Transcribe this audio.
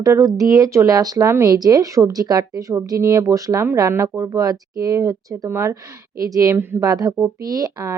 টারু দিয়ে চলে আসলাম এই যে সবজি কাটতে, সবজি নিয়ে বসলাম। রান্না করব আজকে হচ্ছে তোমার এই যে বাঁধাকপি আর।